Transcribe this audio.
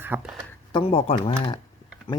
ครับ ต้องบอกก่อนว่า ไม่